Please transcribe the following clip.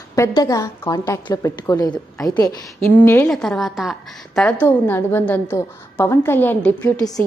పెద్దగా కాంటాక్ట్లో పెట్టుకోలేదు. అయితే ఇన్నేళ్ల తర్వాత తనతో ఉన్న అనుబంధంతో పవన్ కళ్యాణ్ డిప్యూటీ.